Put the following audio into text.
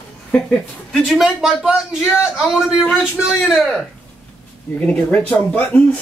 Did you make my buttons yet? I want to be a rich millionaire. You're going to get rich on buttons?